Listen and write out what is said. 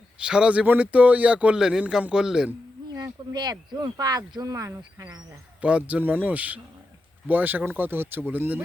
সারা জীবনই তো ইয়া করলেন, ইনকাম করলেন। একজন পাঁচজন মানুষ খানা। পাঁচজন মানুষ। বয়স এখন কত হচ্ছে বলেন দিনি?